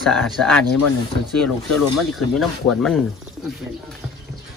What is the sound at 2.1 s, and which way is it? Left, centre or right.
Speech, centre.